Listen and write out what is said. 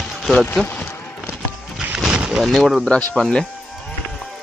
చూడొచ్చు, ఇవన్నీ కూడా రుద్రాక్ష పండ్లే.